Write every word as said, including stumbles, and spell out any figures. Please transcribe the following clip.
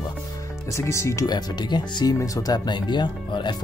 जैसे कि सी to F है, ठीक है। सी मीन्स होता है अपना इंडिया और एफ।